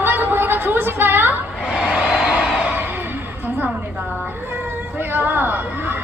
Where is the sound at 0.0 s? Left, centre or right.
Right.